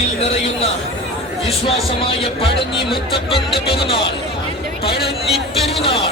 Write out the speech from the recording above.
നിറയുന്ന വിശ്വാസമായ പഴഞ്ഞി മുത്തപ്പന്റെ പെരുന്നാൾ, പഴഞ്ഞി പെരുന്നാൾ.